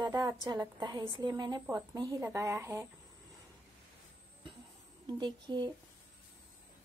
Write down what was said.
ज़्यादा अच्छा लगता है, इसलिए मैंने पॉट में ही लगाया है। देखिए।